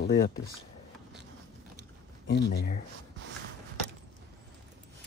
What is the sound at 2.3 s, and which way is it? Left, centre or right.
Speech, left.